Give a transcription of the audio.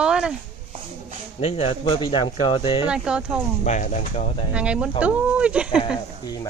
ណា នេះធ្វើពីដើមកទេ ដើមកធំ បាទដើមកតែ ថ្ងៃមុនទូច ពី